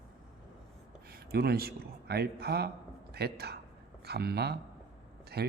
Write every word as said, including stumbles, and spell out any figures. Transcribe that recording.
이런 식으로 알파, 베타, 감마,